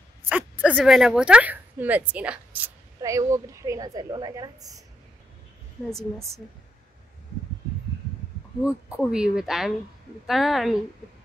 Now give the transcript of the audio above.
ፀጥ ዝበለ ቦታ ንመፅእ ኢና። ረእይዎ ብድሕሪና ዘሎ ነገራት ነዚ ይመስል። ውቁብ እዩ ብጣዕሚ ብጣዕሚ።